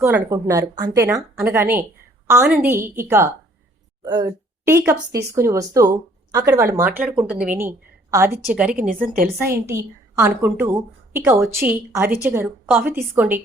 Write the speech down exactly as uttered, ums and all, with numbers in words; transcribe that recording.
తీసుకోవాలనుకుంటున్నారు అంతేనా అనగానే ఆనంది ఇక ఆ, టీ కప్స్ తీసుకుని వస్తూ అక్కడ వాళ్ళు మాట్లాడుకుంటుంది విని ఆదిత్య గారికి నిజం తెలుసా ఏంటి అనుకుంటూ ఇక వచ్చి, ఆదిత్య గారు, కాఫీ తీసుకోండి.